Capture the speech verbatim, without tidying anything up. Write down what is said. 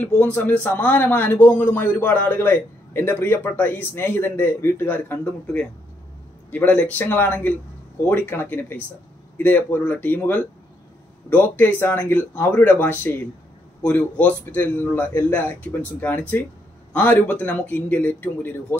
പോകുന്ന സമയത്ത് സമാനമായ അനുഭവങ്ങളുമായി ഒരുപാട് ആളുകളെ എൻ്റെ പ്രിയപ്പെട്ട ഈ സ്നേഹിതന്റെ വീട്ടുകാർ കണ്ടുമുട്ടുകയാണ്. ഇവിടെ ലക്ഷങ്ങളാണെങ്കിൽ കോടിക്കണക്കിന് പൈസ. ഇതേപോലുള്ള ടീമുകൾ ഡോക്ടേഴ്സ് ആണെങ്കിൽ അവരുടെ ഭാഷയിൽ ഒരു ഹോസ്പിറ്റലിലുള്ള എല്ലാ എക്യുപ്മെന്റ്സും കാണിച്ച് ആ രൂപത്തിൽ നമുക്ക് ഇന്ത്യയിൽ ഏറ്റവും വലിയൊരു.